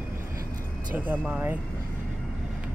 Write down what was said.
Take up my.